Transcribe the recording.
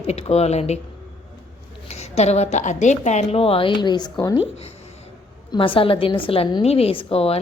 పెట్టుకోవాలండి. తర్వాత అదే ప్యాన్లో ఆయిల్ వేసుకొని మసాలా దినుసులు అన్నీ వేసుకోవాలి.